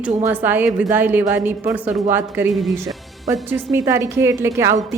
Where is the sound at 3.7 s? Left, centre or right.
Centre.